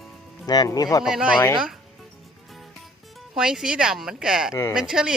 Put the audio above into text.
นั่นมีหอดผักหอย น้อยๆอยู่เนาะหอยสีดำมันก็เป็นเชอรี่